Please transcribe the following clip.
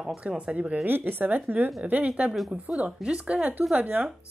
Rentrer dans sa librairie et ça va être le véritable coup de foudre. Jusque-là, tout va bien.